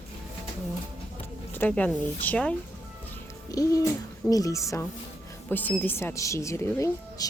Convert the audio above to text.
Трав'яний чай і меліса по 76 гривень.